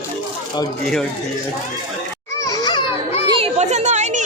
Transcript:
কি পছন্দ হয়নি?